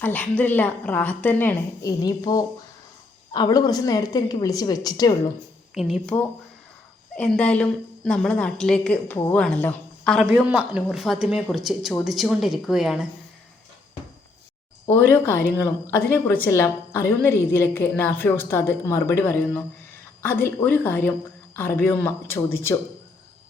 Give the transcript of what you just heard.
അൽഹംദുലില്ലാ, റാഹത്ത് തന്നെയാണ്. ഇനിയിപ്പോൾ അവൾ കുറച്ച് നേരത്തെ എനിക്ക് വിളിച്ച് വെച്ചിട്ടേ ഉള്ളൂ. ഇനിയിപ്പോൾ എന്തായാലും നമ്മളെ നാട്ടിലേക്ക് പോവുകയാണല്ലോ. അറബിയമ്മ നൂർ ഫാത്തിമയെക്കുറിച്ച് ചോദിച്ചു കൊണ്ടിരിക്കുകയാണ്. ഓരോ കാര്യങ്ങളും അതിനെക്കുറിച്ചെല്ലാം അറിയുന്ന രീതിയിലൊക്കെ നാഫി ഉസ്താദ് മറുപടി പറയുന്നു. അതിൽ ഒരു കാര്യം അറബിയമ്മ ചോദിച്ചു.